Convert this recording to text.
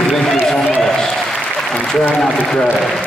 Thank you so much. I'm trying not to cry.